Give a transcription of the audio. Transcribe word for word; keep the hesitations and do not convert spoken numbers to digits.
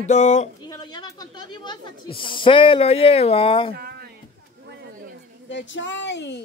Y se lo lleva con todo y bolsa, chicos. Se lo lleva. De Chay.